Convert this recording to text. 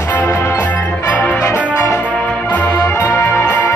(no speech)